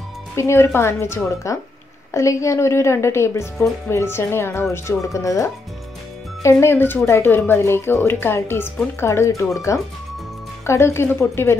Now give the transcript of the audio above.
പിന്നെ ഒരു പാൻ വെച്ച് കൊടുക്കാം. അതിലേക്ക് ഞാൻ ഒരു 2 ടേബിൾ സ്പൂൺ വെളിച്ചെണ്ണയാണ് ഒഴിച്ചു കൊടുക്കുന്നത്. എണ്ണയൊന്ന് ചൂടായിട്ട് വരുമ്പോൾ അതിലേക്ക് ഒരു 1/4 ടീസ്പൂൺ കടുക് ഇട്ട് കൊടുക്കാം. കടുകൊക്കെ ഒന്ന് പൊട്ടി വരുന്ന